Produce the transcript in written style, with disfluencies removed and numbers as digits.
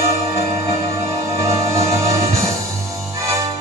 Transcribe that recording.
(no speech)